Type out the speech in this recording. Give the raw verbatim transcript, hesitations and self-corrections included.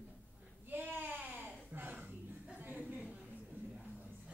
Yes, thank you, thank you.